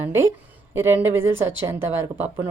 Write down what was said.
ఈ 2 విజిల్స్ వచ్చేంత వరకు పప్పును.